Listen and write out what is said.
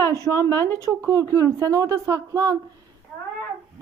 Şu an ben de çok korkuyorum. Sen orada saklan. Tamam.